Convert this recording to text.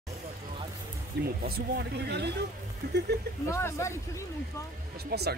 Il monte pas souvent à l'écurie, non? Non, là-bas, l'écurie, il monte pas. Je pense à